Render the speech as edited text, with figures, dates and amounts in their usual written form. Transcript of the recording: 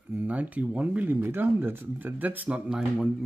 91 millimeter. That's not 91.